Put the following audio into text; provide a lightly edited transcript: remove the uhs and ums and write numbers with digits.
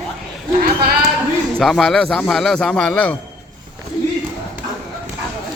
สามผ่านแล้ว สามผ่านแล้ว สามผ่านแล้ว